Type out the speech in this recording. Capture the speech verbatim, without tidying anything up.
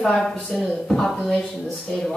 Five percent of the population of the state of